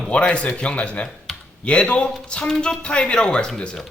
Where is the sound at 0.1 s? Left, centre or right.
Left.